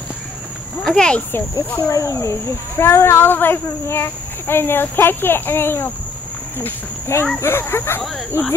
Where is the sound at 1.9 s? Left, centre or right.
Left.